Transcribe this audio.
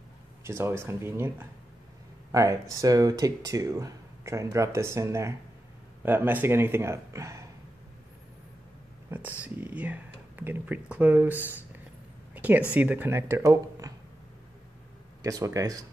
which is always convenient. All right, so take two. Try and drop this in there without messing anything up. Let's see. I'm getting pretty close. I can't see the connector. Oh, guess what, guys?